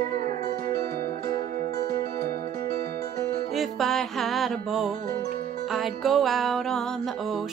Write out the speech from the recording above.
If I had a boat, I'd go out on the ocean.